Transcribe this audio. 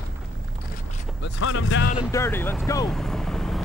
Let's hunt them down and dirty. Let's go.